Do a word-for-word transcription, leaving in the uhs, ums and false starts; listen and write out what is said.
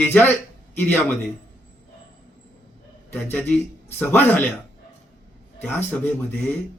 ज्या एरियामध्ये त्यांच्या जी सभा झाल्या, त्या सभेमध्ये.